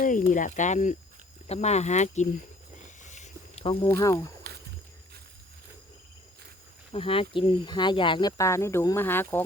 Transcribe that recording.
ยนี่แหละการทำมาหากิน ของหมู่เฮา มาหากินหาอยากในป่าในดงมาหาของ